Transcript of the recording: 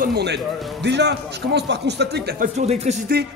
De mon aide. Déjà, je commence par constater que la facture d'électricité